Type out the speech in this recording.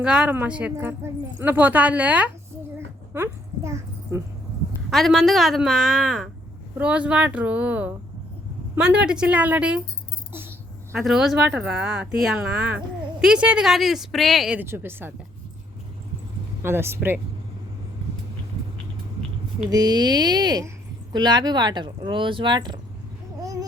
బంగారు మా శేఖర్ నా పోతాదిలే. అది మందు కాదమ్మా, రోజ్ వాటరు. మందు పట్టించిలే ఆల్రెడీ. అది రోజ్ వాటరా? తీయాలనా? తీసేది కాదు, ఇది స్ప్రే. ఇది చూపిస్తుంది, అదో స్ప్రే. ఇది గులాబీ water, rose water.